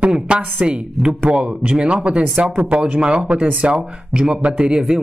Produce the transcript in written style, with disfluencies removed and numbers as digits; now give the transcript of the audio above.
Pum, passei do polo de menor potencial para o polo de maior potencial de uma bateria V1.